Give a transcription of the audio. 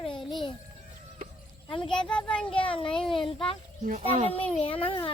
Really. Ami keta tangge nai menta. Tane mi mena.